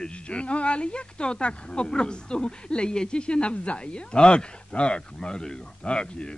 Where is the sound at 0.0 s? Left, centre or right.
Left.